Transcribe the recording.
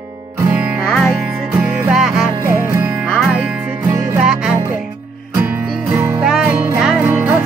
這いつくばって這いつくばって一体何を。